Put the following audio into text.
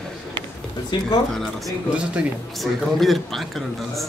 ¿El 5? Toda la razón. Entonces estoy bien. Sí, como Peter Pan, Karol Dance.